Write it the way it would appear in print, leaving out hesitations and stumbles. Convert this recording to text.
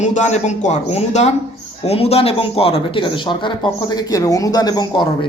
অনুদান এবং কর, অনুদান এবং কর হবে, ঠিক আছে। সরকারের পক্ষ থেকে কী হবে? অনুদান এবং কর হবে।